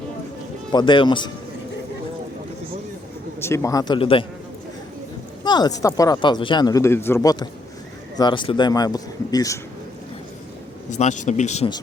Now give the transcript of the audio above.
Подивимось. Чи багато людей. Ну, але це та пора, та, звичайно, люди йдуть з роботи. Зараз людей має бути більше. Значно більше, ніж.